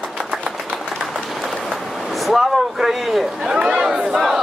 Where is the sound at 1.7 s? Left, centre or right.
Centre.